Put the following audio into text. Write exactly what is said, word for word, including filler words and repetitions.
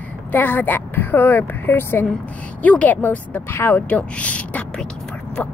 That, that poor person. You get most of the power. Don't shh, stop breaking for fuck.